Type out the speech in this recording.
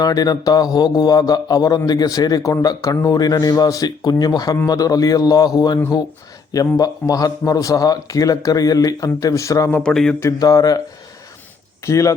ನಾಡಿನತ್ತ ಹೋಗುವಾಗ ಅವರೊಂದಿಗೆ ಸೇರಿಕೊಂಡ ಕಣ್ಣೂರಿನ ನಿವಾಸಿ ಕುಂಞಿ ಮುಹಮ್ಮದ್ ರಲಿಯಲ್ಲಾಹು ಅನ್ಹು ಎಂಬ ಮಹಾತ್ಮರು ಸಹ ಕೀಲಕ್ಕರೆಯಲ್ಲಿ ಅಂತ್ಯವಿಶ್ರಾಮ ಪಡೆಯುತ್ತಿದ್ದಾರೆ.